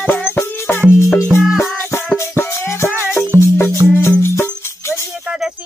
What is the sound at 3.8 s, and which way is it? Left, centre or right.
Music, centre.